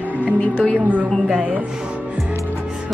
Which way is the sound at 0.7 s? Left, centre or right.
Right.